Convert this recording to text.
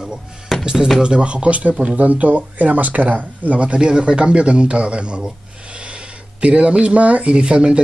Este es de los de bajo coste, por lo tanto era más cara la batería de recambio que en un taladro nuevo. Tiré la misma, inicialmente.